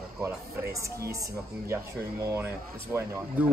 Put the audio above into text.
Coca-Cola freschissima con ghiaccio e limone. Se vuoi andiamo anche.